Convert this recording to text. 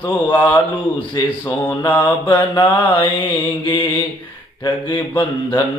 तो आलू से सोना बनाएंगे, ठग बंधन।